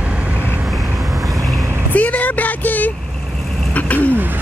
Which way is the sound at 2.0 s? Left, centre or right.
Left.